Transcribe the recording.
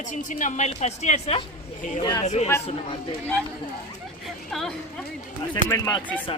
చిన్న చిన్న అమ్మాయిలు first year sir. Assignment marks ఇస్తాను.